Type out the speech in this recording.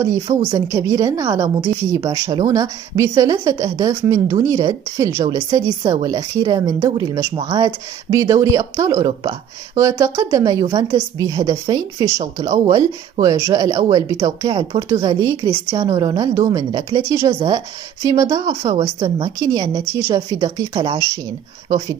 فوزا كبيرا على مضيفه برشلونة ب3 أهداف من دون رد في الجولة السادسة والأخيرة من دور المجموعات بدوري أبطال أوروبا. وتقدم يوفنتوس بهدفين في الشوط الأول، وجاء الأول بتوقيع البرتغالي كريستيانو رونالدو من ركلة جزاء، فيما ضاعف ويستون ماكيني النتيجة في الدقيقة 20. وفي